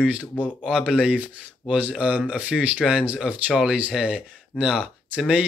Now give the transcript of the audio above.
Used what I believe was a few strands of Charlie's hair. Now, to me,